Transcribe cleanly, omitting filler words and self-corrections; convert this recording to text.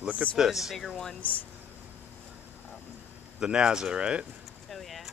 Look at this. One of the bigger ones. The Naza, right? Oh yeah.